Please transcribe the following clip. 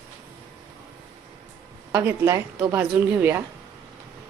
घेतलाय तो भाजून घेऊया.